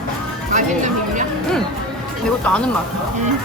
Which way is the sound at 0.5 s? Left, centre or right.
Right.